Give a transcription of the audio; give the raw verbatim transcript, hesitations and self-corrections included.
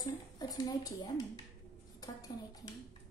It's an A T M. Tucked an A T M.